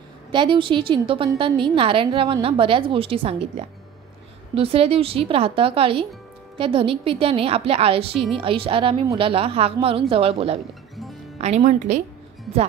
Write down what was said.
त्या दिवशी चिंतोपंतांनी नारायणरावांना बऱ्याच गोष्टी सांगितल्या. दुसऱ्या दिवशी प्रातःकाळी त्या धनिक पित्याने आपल्या आळशी आणि ऐषआरामी मुलाला हाक मारून जवळ बोलाविले आणि म्हटले, जा.